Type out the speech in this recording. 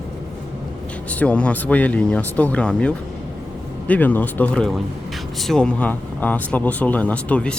Сьомга своя лінія 100 грамів 90 гривень. Сьомга слабосолена.